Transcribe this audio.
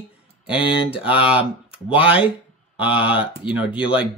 And why? You know, do you like